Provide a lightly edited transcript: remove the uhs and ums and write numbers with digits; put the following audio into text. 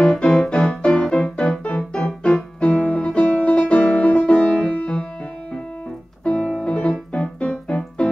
(no speech)